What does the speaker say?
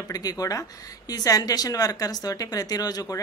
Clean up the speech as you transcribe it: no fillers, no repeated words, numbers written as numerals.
ఇప్పటికీ కూడా ఈ శానిటేషన్ వర్కర్స్ తోటి ప్రతిరోజు కూడా.